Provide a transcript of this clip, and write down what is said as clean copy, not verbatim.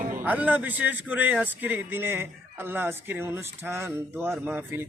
আল্লাহ বিশেষ করে আজকের এই দিনে আল্লাহ আজকের এই অনুষ্ঠান দোয়ার মাহফিল।